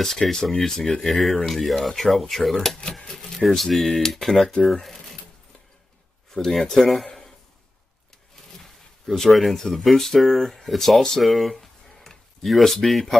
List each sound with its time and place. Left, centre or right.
0.0 s speech: centre
0.7 s speech: centre
1.0 s speech: centre
6.3 s speech: centre
9.0 s speech: centre
11.2 s a sound: centre